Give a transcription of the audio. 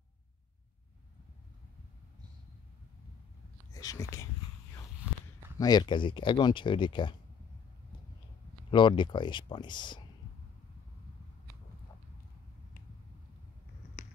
És Niki. Na, érkezik Egon Csődike, Lordika és Panis.